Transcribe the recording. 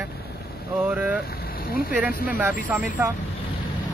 और उन पेरेंट्स में मैं भी शामिल था।